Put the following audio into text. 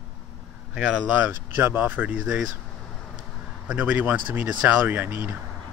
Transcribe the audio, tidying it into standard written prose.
I got a lot of job offer these days, but nobody wants to meet the salary I need.